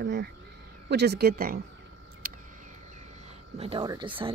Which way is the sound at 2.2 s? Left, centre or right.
Right.